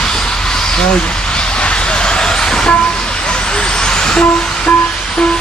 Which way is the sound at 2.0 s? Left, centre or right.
Left.